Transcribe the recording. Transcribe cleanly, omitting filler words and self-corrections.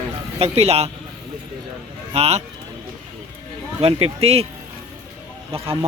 Tagpila? Ha? 150? Baka.